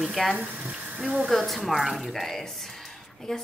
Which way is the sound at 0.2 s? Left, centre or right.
Centre.